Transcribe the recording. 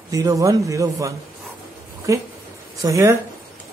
0 1 0 1. Okay, so here.